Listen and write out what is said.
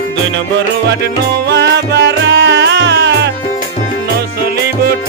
2 nombor ward Noapara, no solibo.